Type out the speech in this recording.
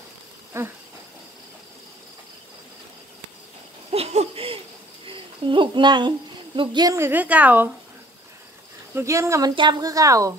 อ่ะ ลุกนั่ง ลุกยืนก็คือเก่า ลุกยืนก็มันจับคือเก่า